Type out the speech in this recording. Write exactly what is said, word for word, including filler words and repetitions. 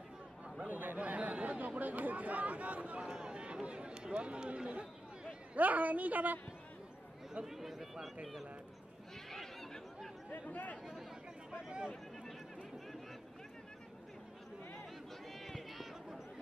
ए हाँ नहीं जाबे। पार कर देला।